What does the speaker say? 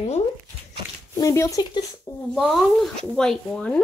Maybe I'll take this long white one.